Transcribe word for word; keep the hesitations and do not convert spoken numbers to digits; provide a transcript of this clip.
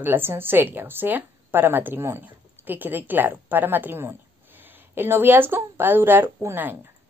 Relación seria, o sea, para matrimonio. Que quede claro, para matrimonio. El noviazgo va a durar un año.